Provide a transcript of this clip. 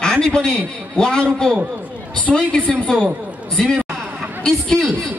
हामी पनि उहाँहरूको सोही किसिमको जिम्मेवार स्किल।